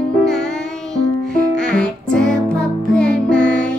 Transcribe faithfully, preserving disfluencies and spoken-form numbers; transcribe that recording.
ไหน อาจเจอพบเพื่อนใหม่